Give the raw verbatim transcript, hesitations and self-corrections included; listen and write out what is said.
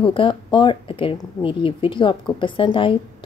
होगा। और अगर मेरी ये वीडियो आपको पसंद आए।